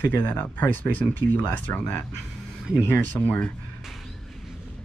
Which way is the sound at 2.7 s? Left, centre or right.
Right.